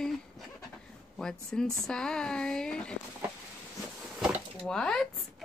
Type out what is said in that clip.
What's inside? What?